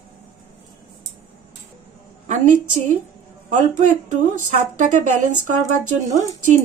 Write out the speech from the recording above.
আর নিচ্ছি অল্প একটু স্বাদটাকে ব্যালেন্স করবার জন্য চিনি।